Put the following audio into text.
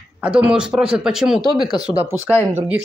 А то, может, спросят, почему Тобика сюда пускаем, других.